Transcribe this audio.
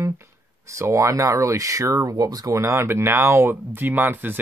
So I'm not really sure what was going on, but now demonetization.